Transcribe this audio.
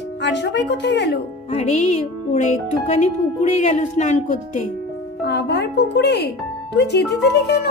আর সবাই কোথায় গেল? আরে ওরা একটুখানি পুকুরে গেল স্নান করতে। আবার পুকুরে? তুই যেতে দিলি কেন?